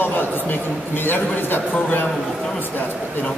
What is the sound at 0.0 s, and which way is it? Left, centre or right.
A woman's voice, left.